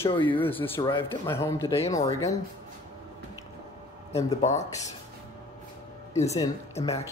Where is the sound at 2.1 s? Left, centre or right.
Centre.